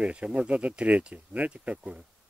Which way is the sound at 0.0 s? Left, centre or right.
Right.